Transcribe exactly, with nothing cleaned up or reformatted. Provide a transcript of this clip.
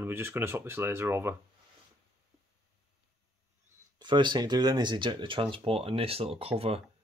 We're just going to swap this laser over. First thing to do then is eject the transport, and this little cover.